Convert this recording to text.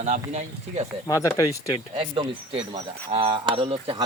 নাভি নাই, ঠিক আছে। মাজারটা স্ট্রেট, একদম স্ট্রেট মাজা। আর হলো হচ্ছে।